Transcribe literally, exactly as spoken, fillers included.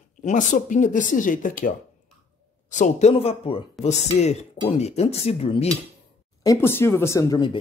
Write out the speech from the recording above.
Uma sopinha desse jeito aqui, ó. Soltando vapor. Você comer antes de dormir, é impossível você não dormir bem.